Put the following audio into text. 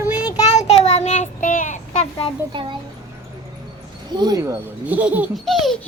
তুমি কালকে আমি আসতে তারপর দিতে পারি। ওরে বাবা।